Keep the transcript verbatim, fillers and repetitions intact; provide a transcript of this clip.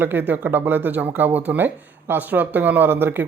అయితే యొక్క డబ్బులు అయితే జమ కాబోతున్నాయి. రాష్ట్ర వ్యాప్తంగా ఉన్న వారందరికీ.